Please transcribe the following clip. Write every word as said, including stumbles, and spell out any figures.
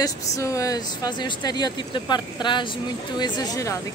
As pessoas fazem o estereótipo da parte de trás muito exagerado.